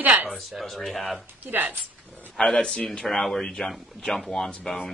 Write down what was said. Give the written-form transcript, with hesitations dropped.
He does. Post rehab. He does. How did that scene turn out where you jump Juan's bone?